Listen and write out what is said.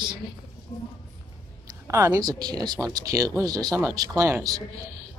Ah, these are cute. This one's cute. What is this? How much? Clearance.